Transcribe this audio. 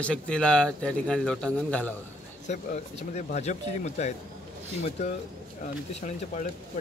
शक्तीला त्या ठिकाणी लोटांगण घालावं लागलं. साहेब, याच्यामध्ये भाजपची जी मतं आहेत ती मतं नितेश राणेंच्या पारड्यात.